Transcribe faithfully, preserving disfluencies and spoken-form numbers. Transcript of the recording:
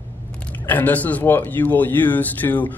And this is what you will use to